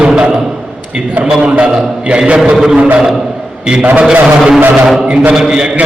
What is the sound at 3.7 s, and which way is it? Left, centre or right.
Speech, right.